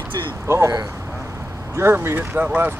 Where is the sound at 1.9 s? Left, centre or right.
Right.